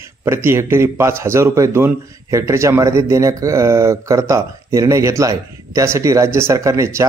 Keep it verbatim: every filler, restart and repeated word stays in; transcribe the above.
प्रति हेक्टरी पाच हजार रुपये दोन हेक्टरच्या मर्यादित देण्याकरता निर्णय घेतला आहे. त्यासाठी राज्य सरकारने चार.